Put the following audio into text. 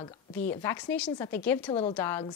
The vaccinations that they give to little dogs.